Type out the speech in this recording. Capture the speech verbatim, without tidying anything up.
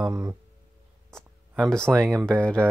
Um, I'm just laying in bed.